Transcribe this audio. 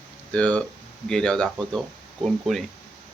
तर गेल्यावर दाखवतो कोण कोण आहे.